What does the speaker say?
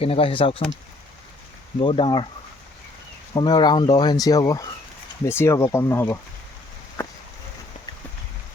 কেনেকুৱা হৈছে চাওকচোন, বহুত ডাঙৰ, কমেও ৰাউণ্ড 10 ইঞ্চি হ'ব, বেছি হ'ব, কম নহ'ব।